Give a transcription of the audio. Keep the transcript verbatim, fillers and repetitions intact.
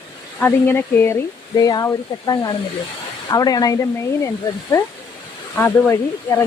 അതിങ്ങനെ കയറി ദേ ആ ഒരു കെട്ടിടം കാണുന്നില്ലേ, അവിടെയാണ് അതിന്റെ മെയിൻ എൻട്രൻസ്. അതുവഴി ഇറങ്ങി.